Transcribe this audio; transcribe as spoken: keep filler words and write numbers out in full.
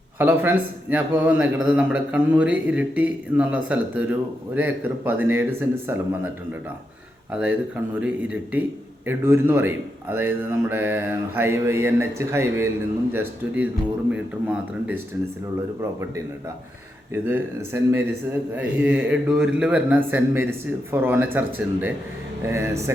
Hello friends, ഞാൻ ഇപ്പോൾ വന്നേക്കുന്നത് നമ്മുടെ കണ്ണൂർ ഇരിട്ടി എന്നുള്ള സ്ഥലത്ത് ഒരു ഒരു ഏക്കർ പതിനേഴ് സെൻറ്റ് സ്ഥലം വന്നിട്ടുണ്ട് കേട്ടോ. അതായത് കണ്ണൂർ ഇരിട്ടി എടൂർ എന്ന് പറയും. അതായത് നമ്മുടെ highway, N H ഹൈവേയിൽ നിന്നും ജസ്റ്റ് ഒരു ഇരുന്നൂറ് മീറ്റർ മാത്രം ഡിസ്റ്റൻസിലുള്ള ഒരു പ്രോപ്പർട്ടിയാണ് കേട്ടോ. ഇത് സെൻറ്റ് മേരീസ്, ഈ എടൂരിൽ വരുന്ന സെൻറ്റ് മേരീസ് ഫൊറോന ചർച്ചിന്റെ.